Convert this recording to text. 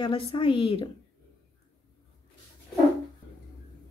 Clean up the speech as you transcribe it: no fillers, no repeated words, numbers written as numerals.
Elas saíram.